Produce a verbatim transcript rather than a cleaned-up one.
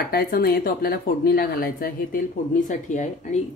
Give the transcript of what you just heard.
वाटायचा नाही, तो आपल्याला फोडणीला घालायचा आहे. हे तेल फोडणीसाठी आहे आणि.